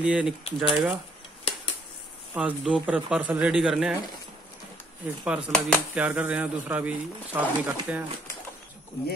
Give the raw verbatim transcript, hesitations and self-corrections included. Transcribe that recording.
लिए जाएगा। आज दो पर पार्सल रेडी करने हैं, एक पार्सल अभी तैयार कर रहे हैं, दूसरा भी साथ में करते हैं।